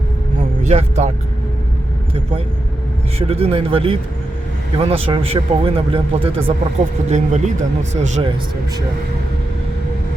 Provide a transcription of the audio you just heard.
Ну, як так? Типу, якщо людина інвалід, і вона що ще повинна, блін, платити за парковку для інваліда, ну це жесть вообще.